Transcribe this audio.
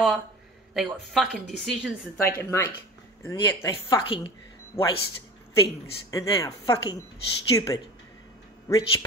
They got fucking decisions that they can make, and yet they fucking waste things, and they are fucking stupid. Rich.